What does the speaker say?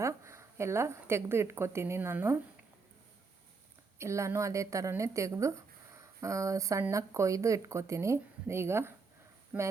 ಎಲ್ಲ ತೆಗೆದು ಇಟ್ಕೋತೀನಿ ನಾನು. ಎಲ್ಲನೂ ಅದೇ ಥರನೇ ತೆಗೆದು ಸಣ್ಣಗೆ ಕೊಯ್ದು ಇಟ್ಕೋತೀನಿ. ಈಗ.